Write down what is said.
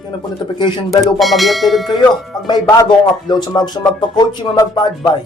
Nyo na po notification bell upang maging updated kayo pag may bagong upload sa mga gusto magpa-coaching o magpa-advise.